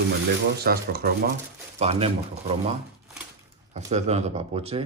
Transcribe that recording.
Δούμε λίγο, σε άσπρο χρώμα, πανέμορφο χρώμα. Αυτό εδώ είναι το παπούτσι.